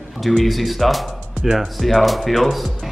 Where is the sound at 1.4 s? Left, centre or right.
Centre.